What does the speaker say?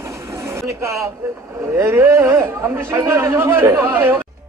그러니까 예. 광주 시민들한테 사과할 네. 없어요.